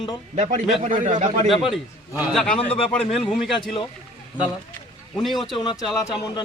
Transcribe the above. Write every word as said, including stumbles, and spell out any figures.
ব্যাপারী, ব্যাপারী, ওটা, ব্যাপারী। ব্যাপারী, যাক, আনন্দ ব্যাপারে মেন ভূমিকা ছিল দালাল। উনি হচ্ছে ওনার চালা চামুন্ডা।